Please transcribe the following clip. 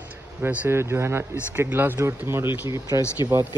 वैसे जो है ना इसके ग्लास डोर के मॉडल की प्राइस की बात।